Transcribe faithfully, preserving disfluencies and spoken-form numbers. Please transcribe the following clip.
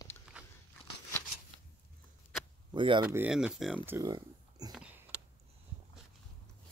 We gotta be in the film too.